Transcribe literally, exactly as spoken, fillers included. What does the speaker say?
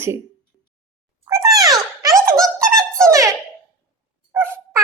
কোথায়? আমি তো দেখতে পাচ্ছি না। উফ।